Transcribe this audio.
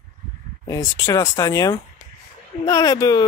Z przyrastaniem. No ale był.